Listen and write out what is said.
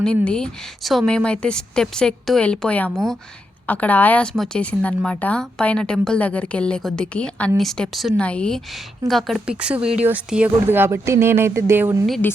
ఉండింది. సో మేమైతే స్టెప్స్ ఎక్కుతూ వెళ్ళిపోయాము. అక్కడ ఆయాసం వచ్చేసింది అనమాట. పైన టెంపుల్ దగ్గరికి వెళ్ళే కొద్దికి అన్ని స్టెప్స్ ఉన్నాయి. ఇంకా అక్కడ పిక్స్ వీడియోస్ తీయకూడదు కాబట్టి నేనైతే దేవుణ్ణి.